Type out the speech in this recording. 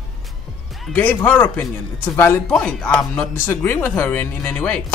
gave her opinion. It's a valid point. I'm not disagreeing with her in any way.